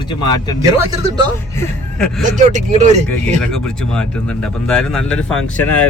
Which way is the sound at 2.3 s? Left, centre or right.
Right.